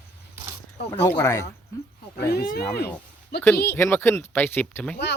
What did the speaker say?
มันหกอะไรแปลปริศนาไม่ออก ขึ้นเห็นว่าขึ้นไป10ใช่ไหม ว่า